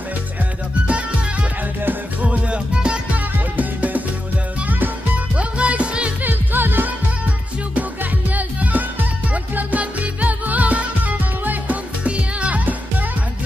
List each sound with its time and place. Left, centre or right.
0.8 s music: right
3.5 s music: right
5.3 s music: right
6.2 s music: right
8.0 s music: right